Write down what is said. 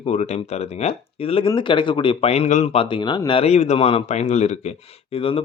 ஒரு டைம் தருதுங்க. இதுலேருந்து கிடைக்கக்கூடிய பயன்கள்னு பார்த்தீங்கன்னா நிறைய விதமான பயன்கள் இருக்குது. இது வந்து.